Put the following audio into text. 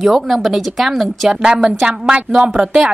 យោគនិងពាណិជ្ជកម្មនឹងចិន ដែលមិនចាំបាច់នាំប្រទេស។